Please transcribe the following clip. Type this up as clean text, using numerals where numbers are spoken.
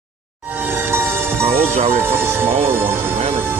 My old job, we had a couple smaller ones, and man, they could